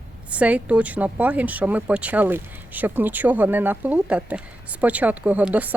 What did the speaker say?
Цей точно пагін, що ми почали, щоб нічого не наплутати, спочатку його.